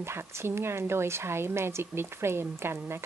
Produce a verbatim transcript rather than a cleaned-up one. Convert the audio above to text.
ถักชิ้นงานโดยใช้ Magic Knit Frame กันนะคะ